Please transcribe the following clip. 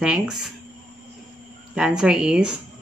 Thanks. The answer is